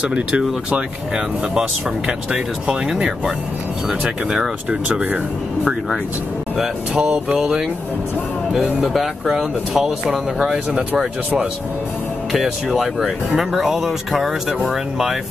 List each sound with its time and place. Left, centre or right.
0.1 s speech: centre
4.6 s speech: right
7.0 s speech: centre
8.8 s speech: centre
12.3 s speech: centre